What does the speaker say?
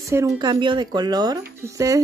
Hacer un cambio de color. Si ustedes